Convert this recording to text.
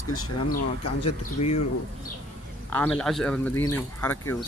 كل شيء، لأنه عن جد كبير وعامل عجقة بالمدينة وحركة.